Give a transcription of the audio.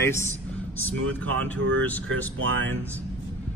Nice, smooth contours, crisp lines.